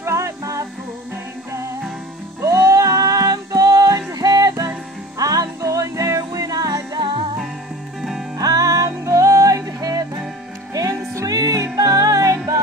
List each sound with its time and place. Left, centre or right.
0.0 s music: right
2.4 s music: right
8.4 s music: right